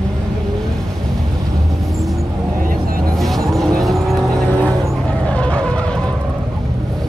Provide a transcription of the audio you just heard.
Ya saben, amigos, esta es la combinación de.